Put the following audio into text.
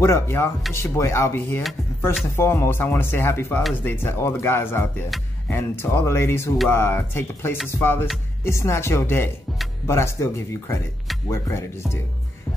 What up, y'all? It's your boy Albie here. And first and foremost, I want to say happy Father's Day to all the guys out there. And to all the ladies who take the place as fathers, it's not your day, but I still give you credit where credit is due.